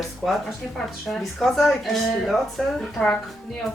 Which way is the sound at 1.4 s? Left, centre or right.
Centre.